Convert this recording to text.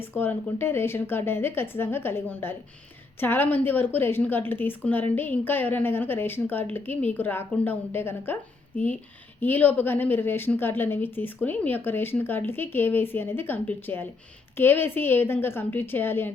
చేసుకోవాలనుకుంటే ration card అనేది ఖచ్చితంగా కలిగి ఉండాలి. చాలామంది వరకు రేషన్ కార్డులు తీసుకున్నారండి. ఇంకా ఎవరైనా కనుక రేషన్ కార్డులకి మీకు రాకుండా ఉంటే కనుక ఈ లోపుగానే మీరు రేషన్ కార్డులు అనేవి తీసుకుని మీ యొక్క రేషన్ కార్డులకి కేవైసీ అనేది కంప్లీట్ చేయాలి. కేవైసీ ఏ విధంగా కంప్లీట్ చేయాలి అంటే